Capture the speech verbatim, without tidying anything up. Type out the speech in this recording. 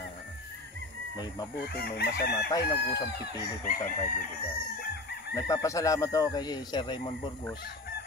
May mabuti, may masama. Tayo nang kusang pipili kung saan tayo lulugar. Nagpapasalamat ako kay Sir Raymond Burgos.